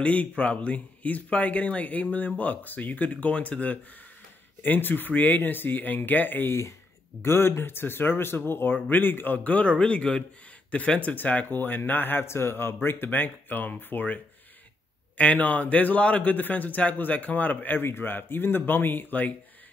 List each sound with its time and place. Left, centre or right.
0.0 s a man's voice: left
7.2 s a man's voice: left